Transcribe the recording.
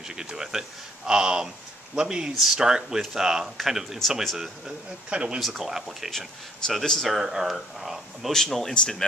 You could do with it. Let me start with kind of, in some ways, a kind of whimsical application. So this is our emotional instant